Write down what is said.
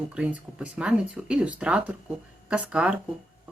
Українську письменницю, ілюстраторку, казкарку.